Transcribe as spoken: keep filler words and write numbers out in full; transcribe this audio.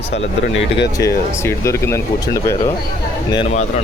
వాళ్ళిద్దరూ నీట్గా చే- సీట్ దొరికిందని కూర్చుండిపోయారు. నేను మాత్రం.